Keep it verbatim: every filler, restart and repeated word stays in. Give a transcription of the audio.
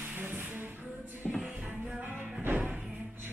You're so good to me, I know, but I can't.